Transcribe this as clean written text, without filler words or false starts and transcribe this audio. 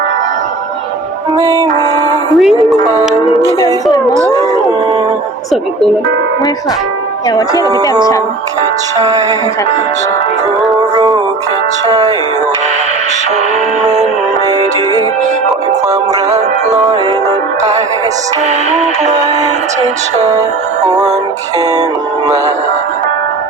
ไม่มี อุ้ย ความ พี่แบมสวยมาก สวยเหมือนกูเลย ไม่ค่ะ อย่ามาเทียบกับพี่แบมฉัน แค่ใจ ของฉันค่ะ ฉันรู้รู้แค่ใจว่าฉันมันไม่ดีปล่อยความรักลอยหลุดไปแสนไกลที่จะหวนคืนมา